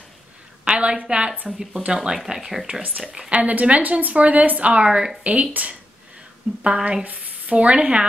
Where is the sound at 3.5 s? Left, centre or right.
Right.